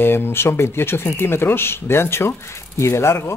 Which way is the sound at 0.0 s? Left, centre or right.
Left.